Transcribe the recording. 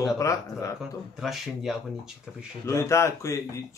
Sopra, 4, esatto. Ecco. Trascendiamo, quindi ci capisce già. L'unità qui.